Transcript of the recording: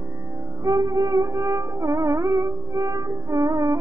(no speech)